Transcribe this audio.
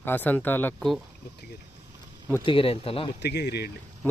ಹಾಸನ ತಾಲೂಕು ಮುತ್ತಿಗೆರೆ ಅಂತಲ್ಲ, ಮುತ್ತಿಗೆ ಹಿರಿಯಳ್ಳಿ.